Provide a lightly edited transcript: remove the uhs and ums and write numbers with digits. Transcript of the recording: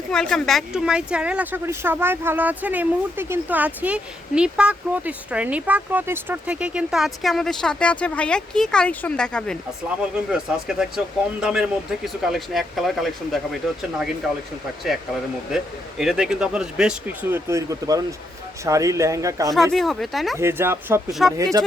Welcome back to my channel. আশা করি সবাই ভালো আছেন। এই মুহূর্তে কিন্তু আছি Nipa cloth store. Nipa cloth store থেকে কিন্তু আজকে আমাদের সাথে আছে ভাইয়া। কি কালেকশন দেখাবেন? আসসালামু আলাইকুম ভিউয়ার্স, আজকে থাকছে কম দামের মধ্যে কিছু কালেকশন, এক কালার কালেকশন দেখাবো। এটা হচ্ছে নাগিন কালেকশন থাকছে এক কালারের মধ্যে। এটাতে কিন্তু আপনারা বেশ কিছু তৈরি করতে পারেন, শাড়ি, লেহেঙ্গা, কামিজ সবই হবে, তাই না? হেজাব সবকিছু, মানে হেজাব।